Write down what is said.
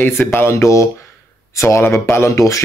It's the Ballon d'Or. So I'll have a Ballon d'Or.